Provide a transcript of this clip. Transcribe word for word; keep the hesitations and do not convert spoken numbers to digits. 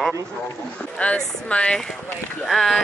Uh, this is my uh,